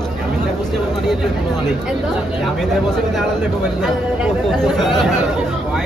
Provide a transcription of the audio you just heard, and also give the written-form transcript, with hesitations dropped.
എന്തോ? രാമേന്ദ്ര ബോസ് ആളല്ലേ ഇപ്പൊ വരുന്നത്?